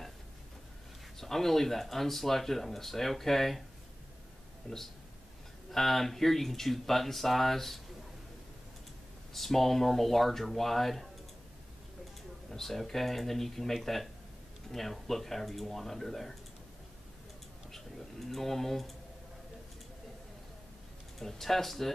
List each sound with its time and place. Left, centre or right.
1.2 s speech: centre
4.7 s speech: centre
9.3 s speech: centre
12.4 s speech: centre
17.7 s a sound: centre
21.2 s speech: centre